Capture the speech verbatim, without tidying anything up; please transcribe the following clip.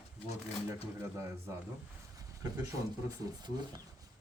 Вот він як виглядає ззаду. Капюшон присутствує.